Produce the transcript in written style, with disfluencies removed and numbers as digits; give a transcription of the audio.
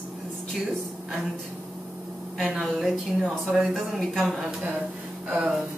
Stews, and I'll let you know so that it doesn't become a